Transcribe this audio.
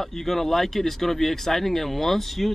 You're gonna like it. It's gonna be exciting. And once you